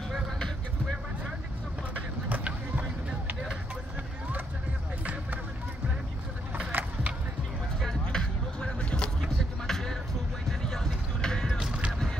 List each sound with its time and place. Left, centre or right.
2.2 s a sound: right
6.7 s skateboard: right
7.8 s vehicle: centre
9.7 s music: centre
10.6 s basketball bounce: centre
11.5 s music: centre